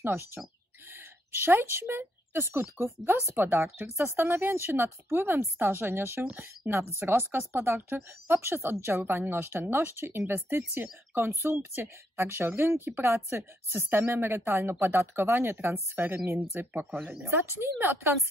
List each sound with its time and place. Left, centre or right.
0.0 s speech: right
3.7 s speech: right
4.0 s a woman's voice: right